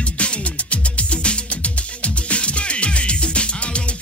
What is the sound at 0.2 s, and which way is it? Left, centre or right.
Music, left.